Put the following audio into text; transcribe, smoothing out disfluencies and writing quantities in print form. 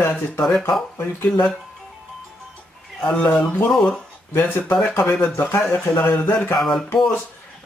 بهذه الطريقة، ويمكن لك المرور بهذه الطريقة بين الدقائق إلى غير ذلك، عمل pause.